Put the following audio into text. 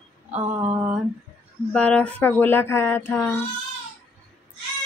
और बर्फ़ का गोला खाया था।